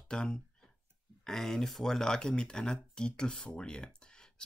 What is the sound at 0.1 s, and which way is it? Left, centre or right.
Speech, centre.